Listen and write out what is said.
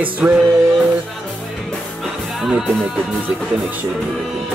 Swift. Only if they make good music. If they make shitty music, then.